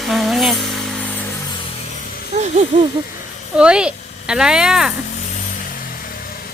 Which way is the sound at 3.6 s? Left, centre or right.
Centre.